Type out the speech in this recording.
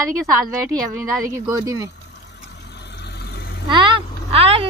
दादी के साथ बैठी है अपनी दादी की गोदी में। हाँ।